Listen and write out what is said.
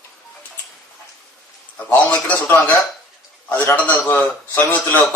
பாவமைக்கு சொல்றாங்க. அது நடந்த சமீபத்தில்.